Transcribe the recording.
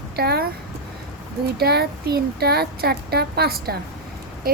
একটা, দুইটা, তিনটা, চারটা, পাঁচটা।